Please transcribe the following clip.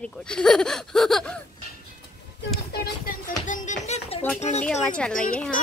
बहुत ठंडी हवा चल रही है यहाँ।